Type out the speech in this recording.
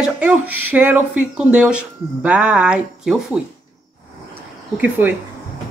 Eu cheiro, fico com Deus. Bye, que eu fui. O que foi?